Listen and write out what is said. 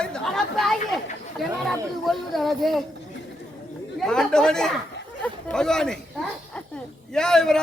அட பாவி, என்னடா அப்படி ஒழுகுது? ஆண்டவனே பகவானே, ஏன் இவர்?